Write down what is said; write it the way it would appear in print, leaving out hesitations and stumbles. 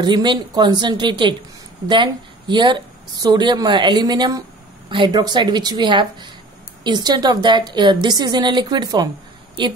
Remain concentrated, then here sodium aluminium hydroxide which we have, instead of that this is in a liquid form. If